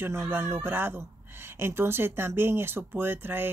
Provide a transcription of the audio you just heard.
No lo han logrado. Entonces también eso puede traer.